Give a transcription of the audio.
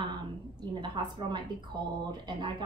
You know, the hospital might be cold. And I got